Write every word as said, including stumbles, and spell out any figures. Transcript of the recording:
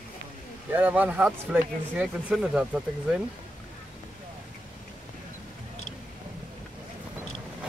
Ja, da war ein Harzfleck, den sich direkt entzündet hat. Habt ihr gesehen?